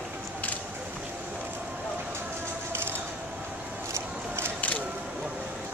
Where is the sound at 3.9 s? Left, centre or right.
Right.